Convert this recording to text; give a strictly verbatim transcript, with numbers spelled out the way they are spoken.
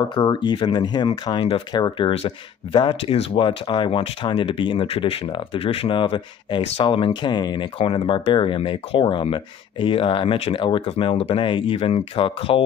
Darker even than him kind of characters. That is what I want Tanya to be in the tradition of. The tradition of a Solomon Kane, a Conan the Barbarian, a Corum, a, uh, I mentioned Elric of Melniboné, even Kull.